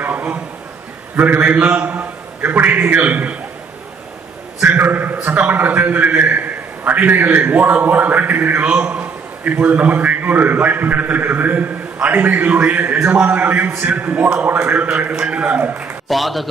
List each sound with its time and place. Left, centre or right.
0.0 s a sound: right
1.1 s a man's voice: right
4.6 s a man's voice: right
16.1 s a man's voice: centre